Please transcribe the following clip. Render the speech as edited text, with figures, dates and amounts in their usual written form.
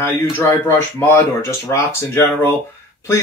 How you dry brush mud or just rocks in general. Please.